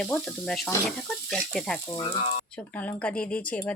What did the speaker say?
তো তোমরা সঙ্গে থাকো, দেখতে থাকো। শুকনো লঙ্কা দিয়ে দিয়েছি। এবার।